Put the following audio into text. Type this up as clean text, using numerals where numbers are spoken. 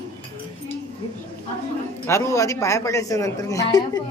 अरू, आधी पाया पडायचं, नंतर.